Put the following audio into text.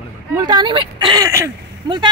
मुल्तानी में।